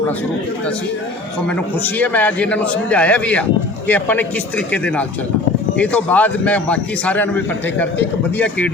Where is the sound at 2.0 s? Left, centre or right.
Centre.